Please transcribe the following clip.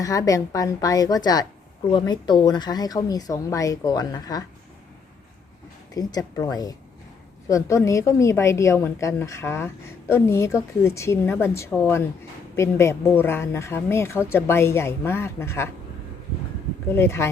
นะคะ แบ่งปันไปก็จะกลัวไม่โตนะคะ ให้เขามีสองใบก่อนนะคะ ถึงจะปล่อย ส่วนต้นนี้ก็มีใบเดียวเหมือนกันนะคะ ต้นนี้ก็คือชินบัญชรเป็นแบบโบราณนะคะ แม่เขาจะใบใหญ่มากนะคะ ก็เลยถ่าย